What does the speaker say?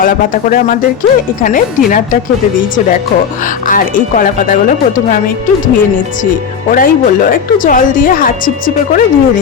কলা পাতা করে আমাদেরকে এখানে ডিনারটা খেতে দিয়েছে দেখো। আর এই কলা পাতাগুলো প্রথমে আমি একটু ধুয়ে নিচ্ছি। ওরাই বললো একটু জল দিয়ে হাত ছিপছিপে করে ধুয়ে।